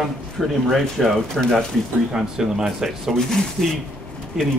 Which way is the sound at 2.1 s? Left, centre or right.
Centre.